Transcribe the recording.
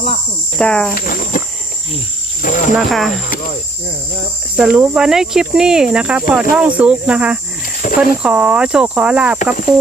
จ้า นะคะ สรุปว่าในคลิปนี้นะคะ พ่อทองสุขนะคะ เพิ่นขอโชคขอลาภกับปู่